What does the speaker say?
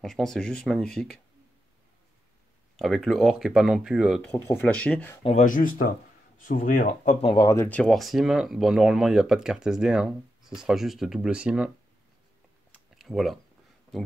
Franchement, c'est juste magnifique. Avec le or qui n'est pas non plus trop trop flashy. On va juste s'ouvrir, hop, on va regarder le tiroir SIM. Bon, normalement, il n'y a pas de carte SD, hein. Ce sera juste double SIM. Voilà. Donc